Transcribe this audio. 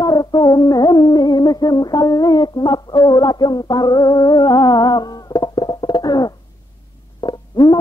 مهمي مش مخليك مسؤولك مطرم.